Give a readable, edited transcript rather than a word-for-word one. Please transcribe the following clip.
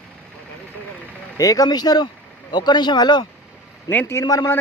ఏ commissioner? ఒక్క నిమిషం, hello, నేను తీన్మార్.